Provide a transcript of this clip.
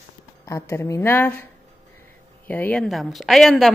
A terminar. Y ahí andamos. Ahí andamos.